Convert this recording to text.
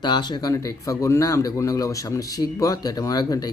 তা আসার কারণে এটা ইকফা গুন্না। আমরা গুন্নাগুলো আবার সামনে শিখবো, তো এটা মনে রাখবেন এটা।